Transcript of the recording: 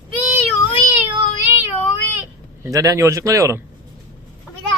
Neden yolculuk nereye oğlum? Bir.